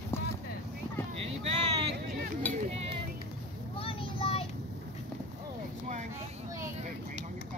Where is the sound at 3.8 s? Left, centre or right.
Left.